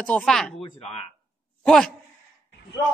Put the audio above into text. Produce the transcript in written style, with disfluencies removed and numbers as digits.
做饭。不会起床啊！滚！